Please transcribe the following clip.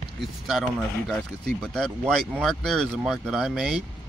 I don't know if you guys can see, but that white mark there is a mark that I made.